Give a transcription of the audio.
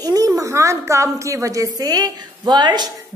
इन्हीं महान काम की वजह से वर्ष